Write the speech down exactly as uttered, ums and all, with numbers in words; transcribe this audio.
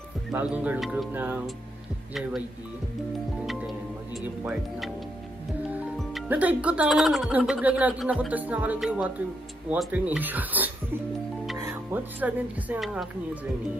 Bagong girl group ng J Y P. And then, magiging part ng... Na-type ko tayo, nabaglag natin ako, tapos nakalagay Water, Water Nation. What is that kasi ang aking username?